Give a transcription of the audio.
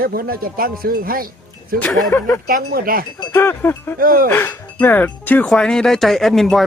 เพิ่นน่าจะตั้งชื่อให้ ชื่อควายมันตั้งหมดนะ เออ แม่ชื่อควายนี่ได้ใจแอดมินบอย